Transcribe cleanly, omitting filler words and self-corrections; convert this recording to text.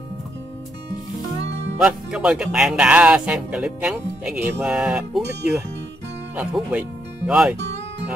Vâng, cảm ơn các bạn đã xem clip ngắn trải nghiệm uống nước dừa rất là thú vị. Rồi.